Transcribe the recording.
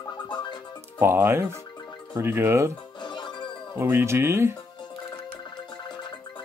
5. Pretty good. Luigi.